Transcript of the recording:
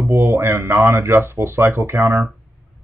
And non-adjustable cycle counter.